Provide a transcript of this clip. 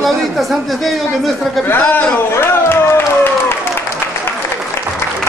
Palabritas antes de ello de nuestra capitana. ¡Bravo!